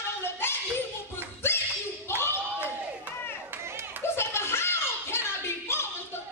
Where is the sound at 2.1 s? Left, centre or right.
Left.